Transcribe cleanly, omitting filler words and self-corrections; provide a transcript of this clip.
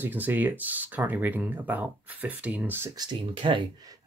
As you can see, it's currently reading about 15, 16K.